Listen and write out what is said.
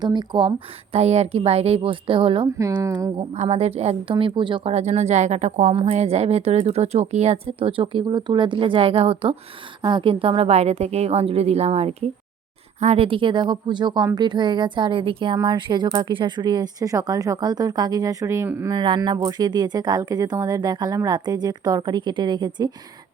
একদমই কম, তাই আর কি বাইরেই বসতে হলো। আমাদের একদমই পুজো করার জন্য জায়গাটা কম হয়ে যায়। ভেতরে দুটো চৌকি আছে, তো চৌকিগুলো তুলে দিলে জায়গা হতো, কিন্তু আমরা বাইরে থেকেই অঞ্জলি দিলাম আর কি। আর এদিকে দেখো পুজো কমপ্লিট হয়ে গেছে। আর এদিকে আমার সেজো কাকি শাশুড়ি এসছে সকাল সকাল, তো কাকি শাশুড়ি রান্না বসিয়ে দিয়েছে। কালকে যে তোমাদের দেখালাম রাতে যে তরকারি কেটে রেখেছি,